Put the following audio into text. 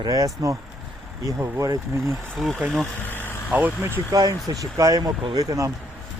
Інтересно. І говорять мені: слухай, ну, а от ми чекаємося, чекаємо, коли ти нам.